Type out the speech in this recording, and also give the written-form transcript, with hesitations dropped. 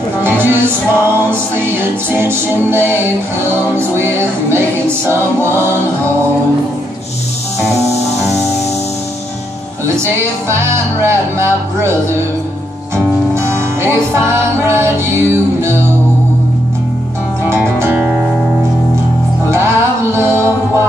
He just wants the attention that comes with making someone whole. Well, it's a fine ride, my brother, a fine ride, you know. Well, I've loved.